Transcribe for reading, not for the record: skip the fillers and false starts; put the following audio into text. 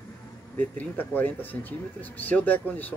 De 30 a 40 centímetros. Se eu der condições.